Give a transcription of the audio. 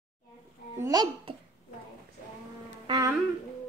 Ledd. M.